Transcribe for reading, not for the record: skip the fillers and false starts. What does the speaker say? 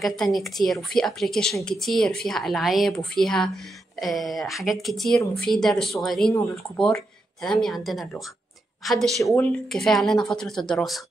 تانية كتير، وفي application كتير فيها ألعاب وفيها حاجات كتير مفيدة للصغيرين وللكبار تنمي عندنا اللغة. محدش يقول كفاية علينا فترة الدراسة.